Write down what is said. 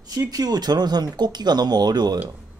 CPU 전원선 꽂기가 너무 어려워요.